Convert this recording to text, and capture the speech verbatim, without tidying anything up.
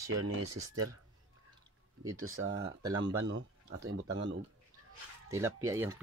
Share ni sister dito sa Talamban, no. Ato ibutangan og tilapia iyang.